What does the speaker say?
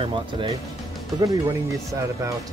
Fairmont today. We're going to be running this at about